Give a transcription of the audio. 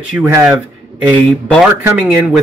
You have a bar coming in with